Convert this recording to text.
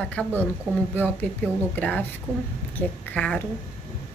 Acabando, como o BOPP holográfico, que é caro.